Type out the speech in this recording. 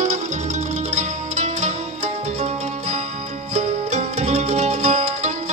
(no speech)